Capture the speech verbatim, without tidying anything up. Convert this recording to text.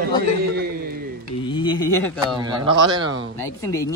Iya iya kok. Rokok sih no. Nah, iki sing.